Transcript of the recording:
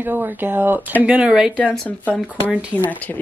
Go work out. I'm gonna write down some fun quarantine activities.